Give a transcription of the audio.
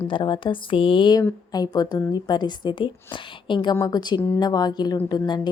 తర్వాత సేమ్ అయిపోతుంది పరిస్థితి. ఇంకా మాకు చిన్న వాకిలి ఉంటుందండి.